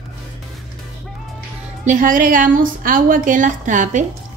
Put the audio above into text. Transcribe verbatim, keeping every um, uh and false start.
Les agregamos agua que las tape.